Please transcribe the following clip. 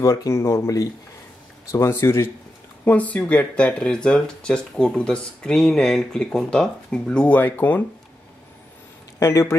Working normally. So once you get that result, just go to the screen and click on the blue icon, and your